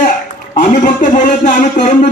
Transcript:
आम्ही फक्त बोलत नाही, आम्ही करून.